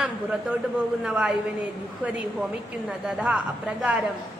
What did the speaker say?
പുറത്തോട്ട് പോകുന്ന വായുവിനെ ജുഹ്വതി ഹോമിക്കുന്ന തഥാ അപ്രകാരം.